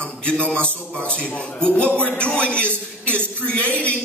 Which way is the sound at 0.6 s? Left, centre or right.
Right.